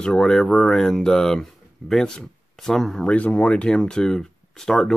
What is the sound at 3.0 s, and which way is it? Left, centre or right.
Speech, left.